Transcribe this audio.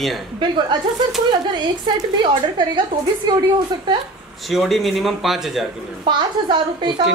बिल्कुल। अच्छा सर, कोई अगर एक सेट भी ऑर्डर करेगा तो भी सीओडी हो सकता है? सीओडी मिनिमम 5000 की मैम। 5000 रुपए का।